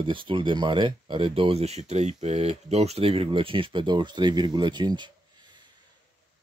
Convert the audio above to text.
Destul de mare, are 23 pe 23,5 pe 23,5.